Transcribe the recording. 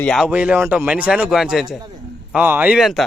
50 ఉంటావు మనిషాను గోంచె. ఇవి ఎంత?